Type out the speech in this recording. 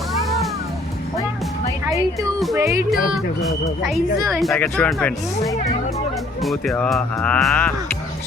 Height, weight, size. Tiger చూడండి friends, మూతి. ఆహా.